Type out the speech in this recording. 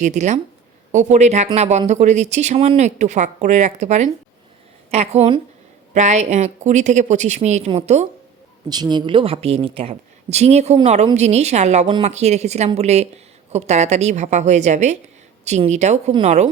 দিয়ে দিলাম। ওপরে ঢাকনা বন্ধ করে দিচ্ছি, সামান্য একটু ফাঁক করে রাখতে পারেন। এখন প্রায় 20 থেকে 25 মিনিট মতো ঝিঙেগুলো ভাপিয়ে নিতে হবে। ঝিঙে খুব নরম জিনিস, আর লবণ মাখিয়ে রেখেছিলাম বলে খুব তাড়াতাড়ি ভাপা হয়ে যাবে। চিংড়িটাও খুব নরম।